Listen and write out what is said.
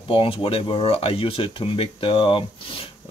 Bones, whatever. I use it to make the